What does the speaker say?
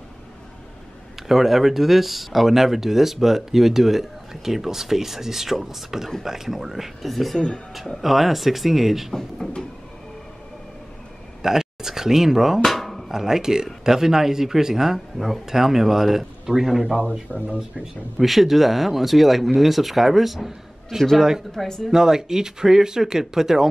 If I were to ever do this, I would never do this, but you would do it. Look at Gabriel's face as he struggles to put the hoop back in order. Because these things are tough. Oh, I know, 16 gauge. That shit's clean, bro. I like it. Definitely not easy piercing, huh? No. Tell me about it. $300 for a nose piercing. We should do that, huh? Once we get like a million subscribers, should be like, Just jack up the prices. No, like each piercer could put their own